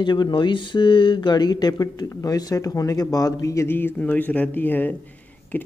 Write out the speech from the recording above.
जब नॉइस गाड़ी की tappet noise set होने के बाद भी यदि नॉइस रहती है।